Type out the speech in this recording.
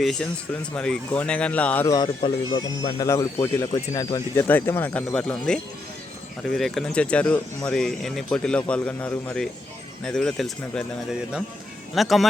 Friends, మరి గోనెగండ్ల 6 6 పళ్ళ విభాగం బండలాగుడు పోటీలకు వచ్చినటువంటి జత అయితే మనకు అందుబాటులో ఉంది. మరి వీరు ఎక్కడి నుంచి వచ్చారు, మరి ఎన్ని పోటీల్లో పాల్గొన్నారు, మరి అనేది కూడా తెలుసుకునే ప్రయత్నం అయితే చేద్దాం. నా కమాండ్.